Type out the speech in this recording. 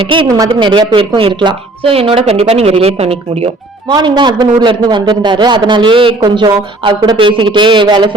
இந்த மாதிரி நிறைய பேருக்கும் இருக்கலாம். ஸோ என்னோட கண்டிப்பா நீங்க ரிலேட் பண்ணிக்க முடியும். மார்னிங் தான் ஹஸ்பண்ட் ஊர்ல இருந்து வந்திருந்தாரு. அதனாலேயே கொஞ்சம் அவர் கூட பேசிக்கிட்டே வேலை.